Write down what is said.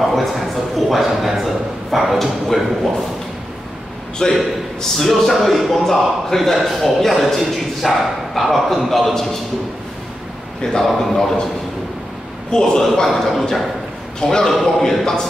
而会产生破坏性干涉，反而就不会曝光。所以使用相位荧光罩，可以在同样的间距之下达到更高的解析度，可以达到更高的解析度。或者换个角度讲，同样的光源，当